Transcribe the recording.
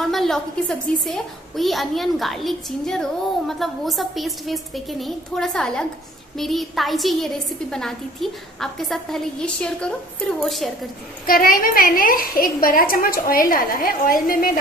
Normal लौकी की सब्जी से वही onion, garlic, ginger, ओ मतलब वो सब पेस्ट वेस्ट देके नहीं, थोड़ा सा अलग। मेरी ताई जी ये रेसिपी बनाती थी, आपके साथ पहले ये शेयर करो फिर वो शेयर करती हूँ। कढ़ाई में मैंने एक बड़ा चम्मच ऑयल डाला है। ऑयल में मैं